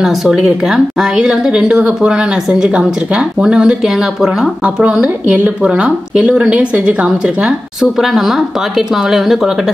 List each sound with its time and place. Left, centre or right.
0.0 s a woman's voice: centre
8.0 s a woman's voice: centre